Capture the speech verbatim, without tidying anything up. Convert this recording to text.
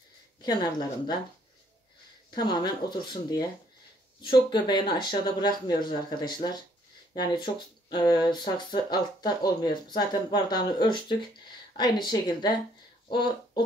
Kenarlarından tamamen otursun diye. Çok göbeğini aşağıda bırakmıyoruz arkadaşlar. Yani çok e, saksı altta olmuyor. Zaten bardağını ölçtük. Aynı şekilde o.